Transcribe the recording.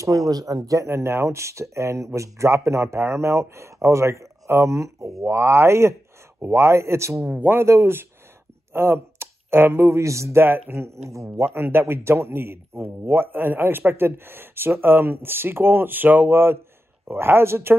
Movie was getting announced and was dropping on Paramount, I was like, why? Why? It's one of those movies that we don't need. What an unexpected sequel. So, how does it turn?